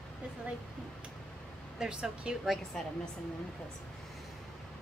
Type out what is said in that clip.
This is like pink. They're so cute. Like I said, I'm missing one because